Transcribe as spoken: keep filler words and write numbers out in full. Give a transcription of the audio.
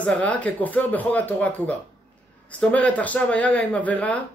זרה ככופר בכל התורה כולה. זאת אומרת, עכשיו היה להם עבירה.